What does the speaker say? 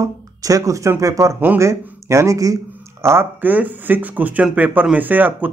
6 question paper होंगे, यानी कि आपके 6 क्वेश्चन पेपर में से आपको